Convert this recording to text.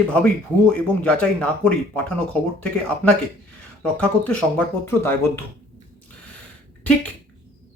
এভাবেই ভুয়ো এবং যাচাই না করেই পাঠানো খবর থেকে আপনাকে রক্ষা করতে সংবাদপত্র দায়বদ্ধ। ঠিক।